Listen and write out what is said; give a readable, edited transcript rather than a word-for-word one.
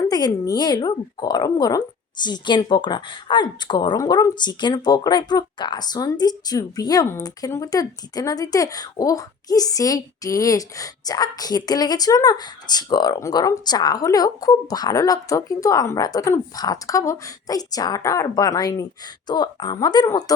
থেকে নিয়ে এলো গরম গরম চিকেন পকোড়া। আর গরম গরম চিকেন পকোড়ায় পুরো কাসুন্দি চুবিয়ে মুখের মধ্যে দিতে না দিতে, ওহ কি সেই টেস্ট, যা খেতে লেগেছিলো না। গরম গরম চা হলেও খুব ভালো লাগতো, কিন্তু আমরা তো এখন ভাত খাবো, তাই চাটা আর বানাইনি। তো আমাদের মতো।